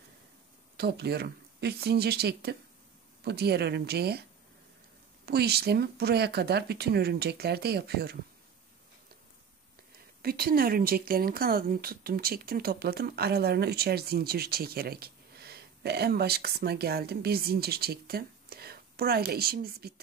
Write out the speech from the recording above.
Topluyorum. 3 zincir çektim. Bu diğer örümceğe. Bu işlemi buraya kadar bütün örümceklerde yapıyorum. Bütün örümceklerin kanadını tuttum, çektim, topladım. Aralarına üçer zincir çekerek. Ve en baş kısma geldim. Bir zincir çektim. Burayla işimiz bitti.